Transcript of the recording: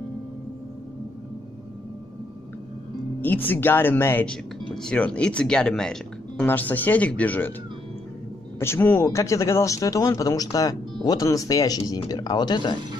It's got a magic. Вот серьезно, it's got a magic. Наш соседик бежит. Почему, как я догадался, что это он? Потому что вот он настоящий Зимбер, а вот это...